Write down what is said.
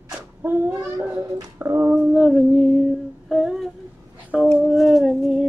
I'm loving you. I'm loving you.